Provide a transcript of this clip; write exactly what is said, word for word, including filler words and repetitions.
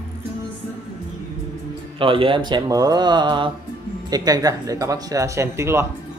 Rồi giờ em sẽ mở e canh ra để các bác xem tiếng loa.